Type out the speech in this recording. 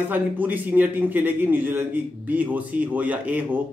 पाकिस्तान की पूरी senior team खेलेगी, न्यूजीलैंड की बी हो, सी हो या ए हो।